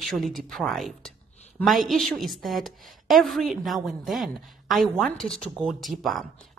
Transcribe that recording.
Sexually deprived. My issue is that every now and then I want it to go deeper.